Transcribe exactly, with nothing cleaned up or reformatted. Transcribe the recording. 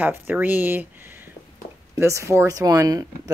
Have three. This fourth one,